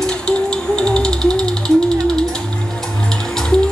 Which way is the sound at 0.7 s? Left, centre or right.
Centre.